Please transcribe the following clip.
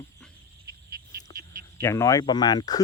อย่างน้อยประมาณค